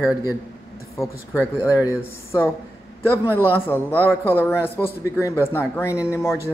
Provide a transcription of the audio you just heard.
Hard to get the focus correctly. There it is. So definitely lost a lot of color around. It's supposed to be green, but it's not green anymore. It just